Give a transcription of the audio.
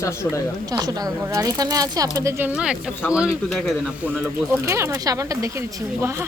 400 টাকা। 400 টাকা করে। আর এখানে আছে আপনাদের জন্য একটা ফুল। সাবান একটু দেখাই দেন আপু, নাহলে বুঝবেন। ওকে, আমরা সাবানটা দেখে দিচ্ছি।